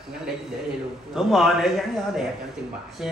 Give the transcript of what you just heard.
Gắn để đi luôn. Đúng rồi, để gắn cho nó đẹp. Cho nó trưng bày. Xe.